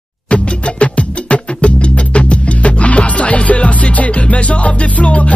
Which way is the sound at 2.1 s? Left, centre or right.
Left.